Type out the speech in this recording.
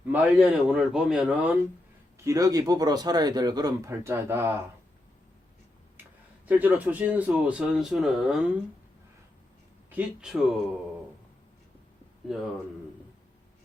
말년의 운을 보면은 기러기 부부로 살아야 될 그런 팔자이다. 실제로 추신수 선수는 기축년.